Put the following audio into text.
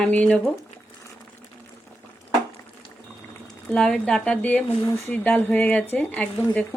নামিয়ে নেব। লাউয়ের ডাঁটা দিয়ে মুগ মুসুরির ডাল হয়ে গেছে একদম দেখুন।